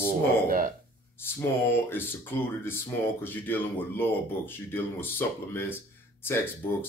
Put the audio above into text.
Small. That. Small is secluded, it's small because you're dealing with law books, you're dealing with supplements, textbooks.